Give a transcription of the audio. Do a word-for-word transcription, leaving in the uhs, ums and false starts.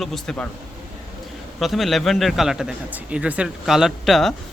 বুঝতে পারবো। প্রথমে ল্যাভেন্ডার কালারটা দেখাচ্ছি। এই ড্রেসের কালারটা।